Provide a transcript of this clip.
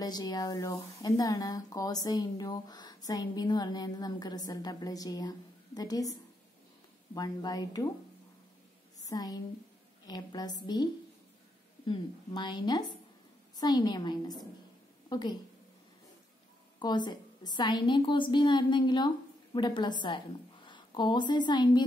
ചെയ്യാമല്ലോ. എന്താണ് cos A into sine B എന്ന് പറഞ്ഞാൽ എന്ത് നമുക്ക് റിസൾട്ട് അപ്ലൈ ചെയ്യാം? That is 1 by 2 sine A plus B minus sine A minus B. Okay, cos A sine A cos B എന്നായിരുന്നെങ്കിലോ ഇവിടെ plus ആയിരുന്നു. Cos A sine B.